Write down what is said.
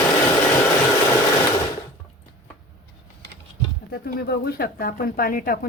आता तुम्ही बघू शकता आपण पाणी टाकून.